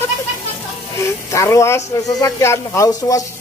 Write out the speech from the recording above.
Car wash ng sasakyan, house wash.